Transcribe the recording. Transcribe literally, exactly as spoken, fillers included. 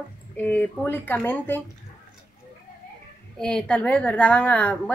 Eh, públicamente, eh, tal vez, ¿verdad? Van a...